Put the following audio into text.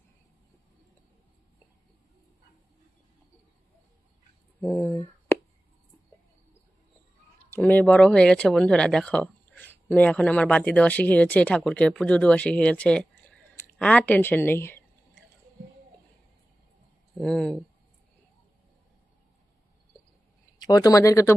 মেয়ে বড় হয়ে গেছে বন্ধুরা, দেখো মেয়ে এখন আমার বাতি দেওয়া শিখে গেছে, ঠাকুরকে পুজো দেওয়া শিখে গেছে, আর টেনশন নেই। ও তোমাদেরকে তো।